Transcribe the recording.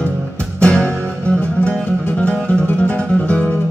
(no speech)